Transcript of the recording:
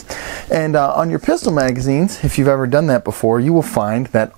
And on your pistol magazines, if you've ever done that before, you will find that